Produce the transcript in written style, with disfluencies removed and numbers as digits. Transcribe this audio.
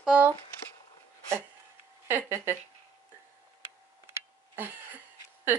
Full.